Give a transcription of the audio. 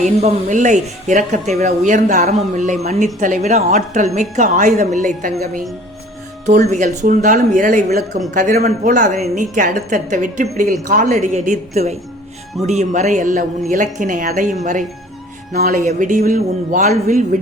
இன்பமும் இல்லை, இரக்கத்தை விட உயர்ந்த அறமும் இல்லை, மன்னித்தலை விட ஆற்றல் மிக்க ஆயுதம் இல்லை தங்கமே. தோல்விகள் சூழ்ந்தாலும் இரளை விளக்கும் கதிரவன் போல அதனை நீக்கி அடுத்தடுத்த வெற்றிப்பிடியில் காலடி அடித்து வை. முடியும் வரை அல்ல, உன் இலக்கினை அடையும் வரை. நாளைய விடிவில் உன் வாழ்வில்.